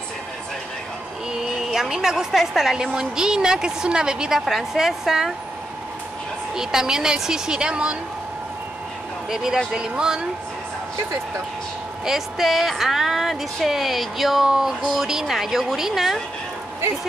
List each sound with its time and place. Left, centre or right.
1.3 s a woman's voice: centre
6.5 s a woman's voice: centre
9.3 s a woman's voice: centre
12.0 s a woman's voice: centre